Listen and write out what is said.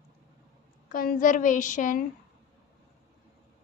Conservation.